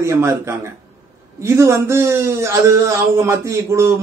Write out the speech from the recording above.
அம்மா இருக்காங்க. இது வந்து அது அவங்க மத்திய குழு.